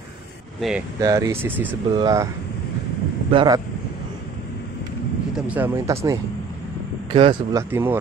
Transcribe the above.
Nih, dari sisi sebelah barat kita bisa melintas nih ke sebelah timur.